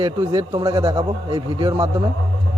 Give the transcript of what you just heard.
A to Z তোমরাকে দেখাবো এই ভিডিওর মাধ্যমে।